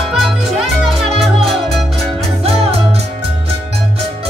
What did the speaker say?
Pa' mi gente, carajo. Eso.